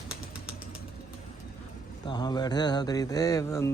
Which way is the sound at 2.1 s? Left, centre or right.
Centre.